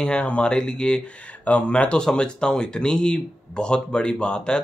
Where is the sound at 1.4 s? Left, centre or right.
Left.